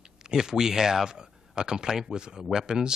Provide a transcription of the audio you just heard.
If we have a complaint with weapons.